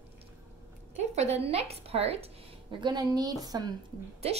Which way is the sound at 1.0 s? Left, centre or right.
Centre.